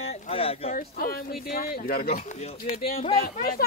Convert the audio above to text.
I gotta go. First time we did it. You gotta go. The damn black.